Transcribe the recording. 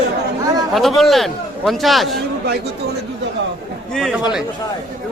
কত বললেন? 50? কত বলে?